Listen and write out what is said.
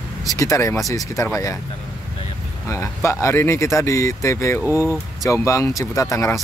Sekitar ya, masih sekitar Pak ya. Nah, Pak, hari ini kita di TPU Jombang Ciputat Tangerang.